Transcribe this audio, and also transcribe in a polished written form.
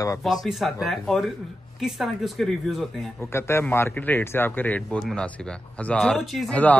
वापस आता है। और किस तरह के उसके रिव्यूज होते हैं? वो कहता है मार्केट रेट से आपके रेट बहुत मुनासिब है। जो चीजें।